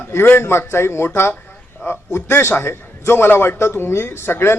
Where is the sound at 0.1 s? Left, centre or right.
Left.